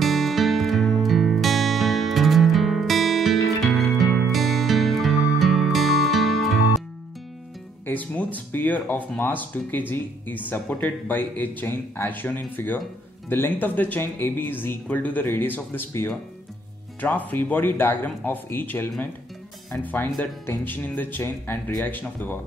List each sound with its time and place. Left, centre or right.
0.0 s music: centre
7.8 s speech: left